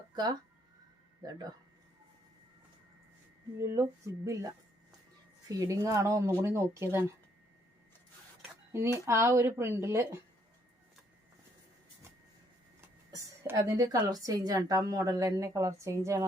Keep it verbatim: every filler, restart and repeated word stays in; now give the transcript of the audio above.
പക്ക കേട്ടോ. ഇല്ലല്ലോ, സിബില്ല. ഫീഡിങ് ആണോ ഒന്നും കൂടി നോക്കിയതാണ്. ഇനി ആ ഒരു പ്രിന്റിൽ അതിന്റെ കളർ ചേഞ്ച് ആണ് കേട്ടോ. ആ മോഡൽ തന്നെ കളർ ചേഞ്ച് ആണ്.